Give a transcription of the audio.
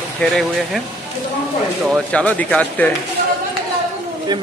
ठहरे हुए हैं। तो चलो दिखाते हैं।